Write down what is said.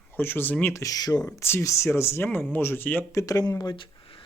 Хочу замітити, що ці всі роз'єми можуть як підтримувати.